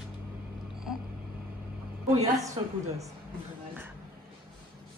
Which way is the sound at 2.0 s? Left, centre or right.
Centre.